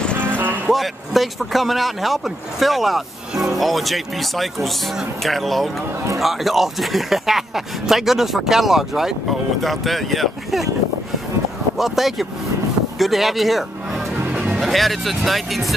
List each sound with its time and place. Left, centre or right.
0.1 s music: right
0.7 s speech: centre
11.8 s speech: centre